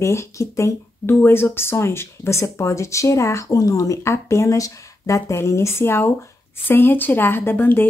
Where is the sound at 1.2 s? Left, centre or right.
Left.